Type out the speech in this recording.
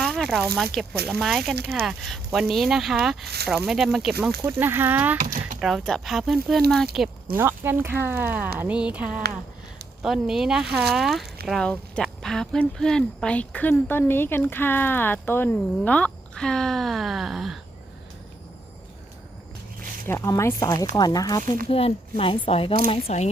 เรามาเก็บผลไม้กันค่ะ วันนี้นะคะ เราไม่ได้มาเก็บมังคุดนะคะ เราจะพาเพื่อนๆมาเก็บเงาะกันค่ะ นี่ค่ะ ต้นนี้นะคะ เราจะพาเพื่อนๆไปขึ้นต้นนี้กันค่ะ ต้นเงาะค่ะ เดี๋ยวเอาไม้สอยก่อนนะคะ เพื่อนๆ ไม้สอยก็ไม้สอย